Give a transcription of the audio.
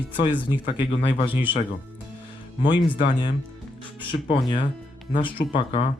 I co jest w nich takiego najważniejszego? Moim zdaniem w przyponie na szczupaka